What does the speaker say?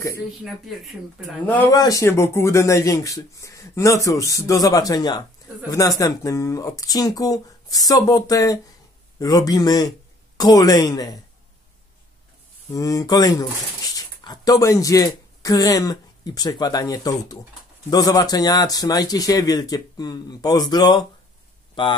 Jesteś na pierwszym planie. No właśnie, bo kurde największy. No cóż, do zobaczenia w następnym odcinku. W sobotę robimy kolejną część. A to będzie krem i przekładanie tortu. Do zobaczenia, trzymajcie się, wielkie pozdro. Pa.